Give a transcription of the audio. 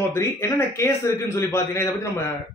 3 என்னென்ன கேஸ் இருக்குன்னு சொல்லி பார்த்தீங்கன்னா, இதை பற்றி நம்ம